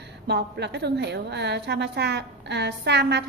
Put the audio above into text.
Một là cái thương hiệu Samatha.